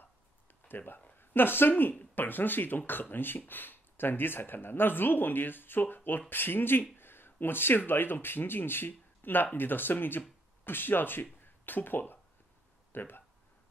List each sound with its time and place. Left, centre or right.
0.7 s speech: left